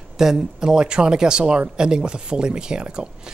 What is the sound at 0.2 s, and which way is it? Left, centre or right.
Speech, centre.